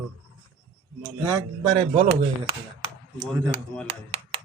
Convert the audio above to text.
একবারে বলো হয়ে গেছে। বন্ধ সময় লাগে।